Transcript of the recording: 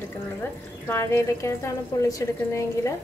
എടുക്കുന്നത്. വാഴയിലക്കകത്താണ് പൊള്ളിച്ചെടുക്കുന്നതെങ്കിൽ.